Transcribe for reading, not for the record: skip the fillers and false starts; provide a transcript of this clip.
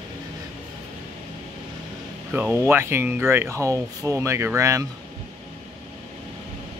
Got a whacking great whole 4 mega RAM.